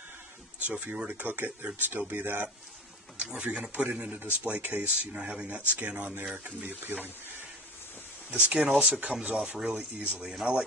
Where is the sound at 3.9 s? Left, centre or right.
Right.